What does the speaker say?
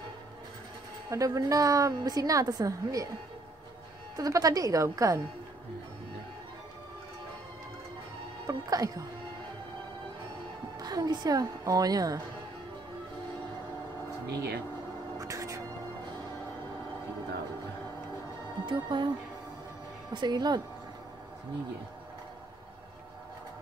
Ada benda bersinar atas sana. Ambil. Tu tempat tadi ke? Bukan. Tempat buka ke? Apa lagi sia? Oh, ya. Sini ke? Bodoh je. Kita tahu. Itu apa ya? Pasal gila. Sini ke?